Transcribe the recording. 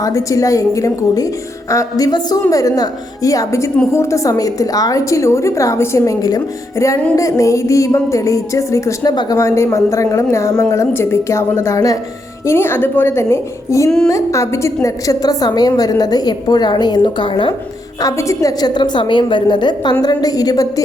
സാധിച്ചില്ല എങ്കിലും കൂടി ദിവസവും വരുന്ന ഈ അഭിജിത്ത് മുഹൂർത്ത സമയത്തിൽ ആഴ്ചയിൽ ഒരു പ്രാവശ്യമെങ്കിലും 2 നെയ്ദീപം തെളിയിച്ച് ശ്രീകൃഷ്ണ ഭഗവാന്റെ മന്ത്രങ്ങളും നാമങ്ങളും ജപിക്കാവുന്നതാണ്. ഇനി അതുപോലെ തന്നെ ഇന്ന് അഭിജിത്ത് നക്ഷത്ര സമയം വരുന്നത് എപ്പോഴാണ് എന്ന് കാണാം. അഭിജിത്ത് നക്ഷത്രം സമയം വരുന്നത് 12:20.